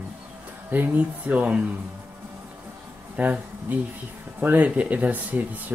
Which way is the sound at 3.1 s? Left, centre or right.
Right.